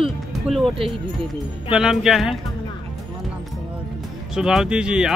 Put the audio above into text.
Full vote ही भी दे दें। आपका नाम क्या है? हमारा नाम सुभावती। सुभावती जी।